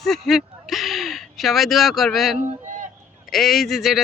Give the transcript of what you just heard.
সবাই দোয়া করবেন। এই যে যেটা।